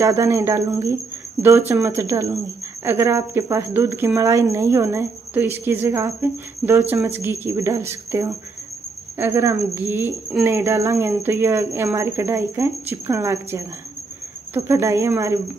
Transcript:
ज़्यादा नहीं डालूंगी, 2 चम्मच डालूंगी। अगर आपके पास दूध की मलाई नहीं हो ना तो इसकी जगह आप 2 चम्मच घी की भी डाल सकते हो। अगर हम घी नहीं डालेंगे तो यह हमारी कढ़ाई का चिपकन लग जाएगा। तो कढ़ाई हमारी।